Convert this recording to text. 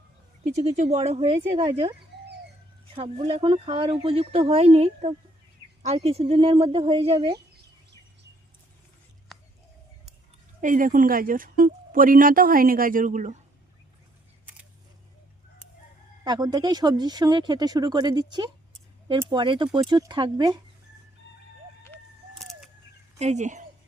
কিছু কিছু বড় হয়েছে গাজর, সবগুলো এখন খাওয়ার উপযুক্ত হয়নি, তো আর কিছুদিনের মধ্যে হয়ে যাবে। এই দেখুন গাজর, পরিণত হয়নি গাজরগুলো। এখন থেকেই সবজির সঙ্গে খেতে শুরু করে দিচ্ছি, এরপরে তো প্রচুর থাকবে। এই যে।